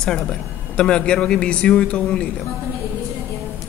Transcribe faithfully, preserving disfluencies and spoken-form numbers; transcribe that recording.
સાડા બાર. તમે અગિયાર વાગે બિઝી હોય તો હું લઈ લઉં.